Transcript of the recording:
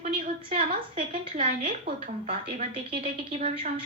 হচ্ছে আমার সেকেন্ড লাইনের প্রথম পার্ট। এবার দেখি এটাকে কিভাবে।